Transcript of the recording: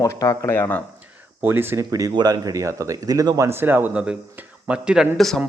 മോഷ്ടാക്കളെയാണ് പോലീസിന് പിടികൂടാൻ കഴിയാത്തത്. ഇതിൽ നിന്ന് മനസ്സിലാവുന്നത് മറ്റ് രണ്ട്.